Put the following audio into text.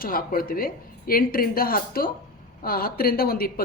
ಹಾಕ್ಕೊಳ್ತೀವಿ. 8ರಿಂದ 10, 10ರಿಂದ ಒಂದು 20.